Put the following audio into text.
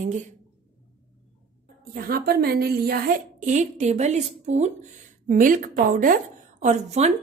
यहाँ पर मैंने लिया है 1 table spoon milk powder और 1